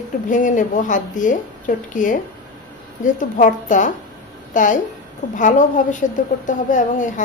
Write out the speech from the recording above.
একটু ভেঙে নেব হাত দিয়ে চটকিয়ে, যেহেতু ভর্তা তাই খুব ভালোভাবে সেদ্ধ করতে হবে এবং এই।